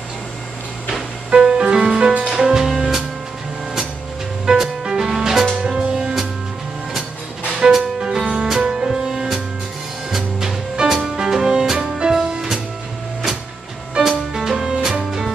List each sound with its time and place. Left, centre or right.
1.3 s music: right
4.5 s music: centre
5.6 s music: centre
7.6 s music: centre
10.8 s music: right
11.1 s music: centre
14.0 s music: centre